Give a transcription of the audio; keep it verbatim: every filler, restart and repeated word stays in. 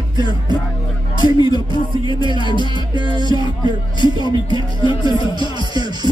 Her. Give me the pussy and then I robbed her. Shocker, she called me Jack, I'm just a foster.